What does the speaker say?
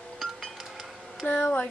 Now I